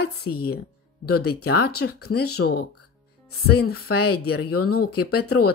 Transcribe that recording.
До дитячих книжок. Син Федір й онуки Петро.